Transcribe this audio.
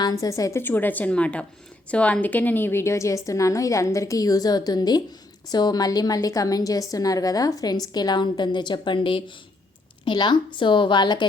Answers అయితే చూడొచ్చు అనమాట. సో అందుకే నేను ఈ వీడియో చేస్తున్నాను, ఇది అందరికీ యూజ్ అవుతుంది. సో మళ్ళీ మళ్ళీ కమెంట్ చేస్తున్నారు కదా, ఫ్రెండ్స్కి ఎలా ఉంటుంది చెప్పండి ఇలా. సో వాళ్ళకైతే.